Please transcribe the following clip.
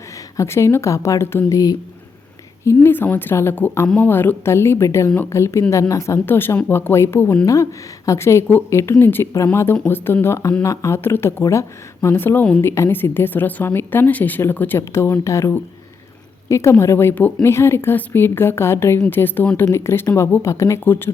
అక్షయ్ను కాపాడుతుంది. ఇన్ని సంవత్సరాలకు అమ్మవారు తల్లి బిడ్డలను కలిపిందన్న సంతోషం ఒకవైపు ఉన్నా అక్షయ్కు ఎటు నుంచి ప్రమాదం వస్తుందో అన్న ఆతృత కూడా మనసులో ఉంది అని సిద్ధేశ్వర స్వామి తన శిష్యులకు చెప్తూ ఉంటారు. ఇక మరోవైపు నిహారిక స్పీడ్గా కార్ డ్రైవింగ్ చేస్తూ ఉంటుంది. కృష్ణబాబు పక్కనే కూర్చుని.